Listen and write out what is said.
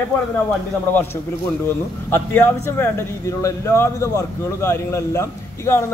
അതേപോലെ തന്നെ ആ വണ്ടി നമ്മുടെ വർക്ക്ഷോപ്പിൽ കൊണ്ടുവന്നു. അത്യാവശ്യം വേണ്ട രീതിയിലുള്ള എല്ലാവിധ വർക്കുകളും കാര്യങ്ങളെല്ലാം ഈ കാണുന്ന.